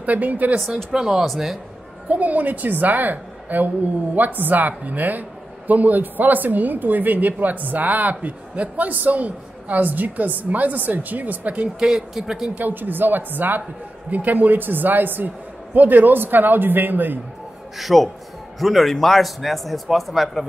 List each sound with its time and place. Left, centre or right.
0.0 s a woman's voice: right
0.9 s a man's voice: centre
2.0 s a woman's voice: right
11.8 s speech: centre
12.5 s a woman's voice: right
17.7 s a man's voice: centre